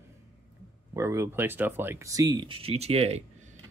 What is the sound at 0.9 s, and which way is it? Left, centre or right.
Speech, centre.